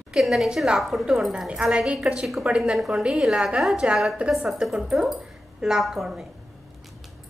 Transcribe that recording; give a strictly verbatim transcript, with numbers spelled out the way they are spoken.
కింద నుంచి లాక్కుంటూ ఉండాలి. అలాగే ఇక్కడ చిక్కు పడింది అనుకోండి, ఇలాగా జాగ్రత్తగా సర్దుకుంటూ లాక్కోవడమే.